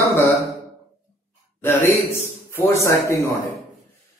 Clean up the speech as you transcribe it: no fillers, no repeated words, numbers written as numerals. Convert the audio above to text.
Remember, there is force acting on it.